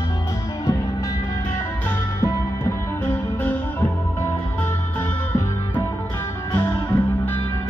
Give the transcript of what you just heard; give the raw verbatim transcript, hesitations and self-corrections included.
(no speech)